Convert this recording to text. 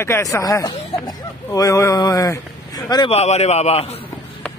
कैसा है। ओए ओए ओए, अरे बाबा रे बाबा।